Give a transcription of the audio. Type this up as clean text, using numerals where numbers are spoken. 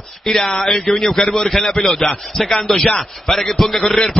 Era el que venía a buscar Borja en la pelota, sacando ya para que ponga a correr.